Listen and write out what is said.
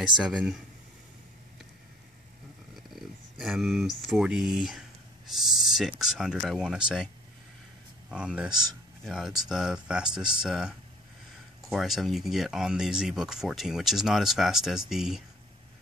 i7 M4600, I want to say, on this. It's the fastest Core i7 you can get on the ZBook 14, which is not as fast as the